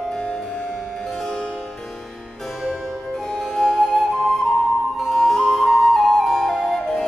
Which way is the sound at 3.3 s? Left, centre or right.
Centre.